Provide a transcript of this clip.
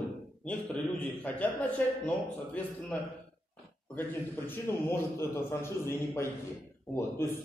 Некоторые люди хотят начать, но, соответственно, по каким-то причинам может эта франшиза и не пойти. Вот. То есть